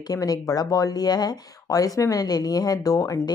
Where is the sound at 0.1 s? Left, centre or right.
Left.